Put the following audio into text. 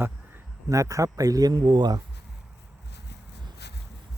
นะครับ ไปเลี้ยงวัว